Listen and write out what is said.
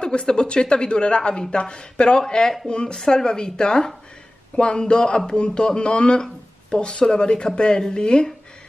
Questa boccetta vi durerà a vita, però è un salvavita quando appunto non posso lavare i capelli.